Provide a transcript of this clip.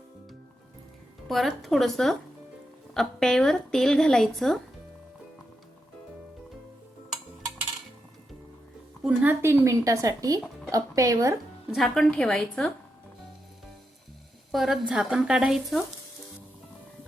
परत थोडंसं अप्प्यावर तेल घालायचं. पुन्हा 3 मिनिटासाठी अप्प्यावर झाकण ठेवायचं. परत झाकण काढायचं.